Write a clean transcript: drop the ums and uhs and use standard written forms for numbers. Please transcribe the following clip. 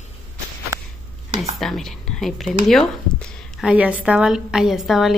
Ahí está, miren, ahí prendió. Allá estaba el